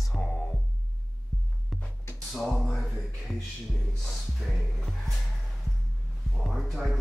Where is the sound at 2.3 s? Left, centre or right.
Centre.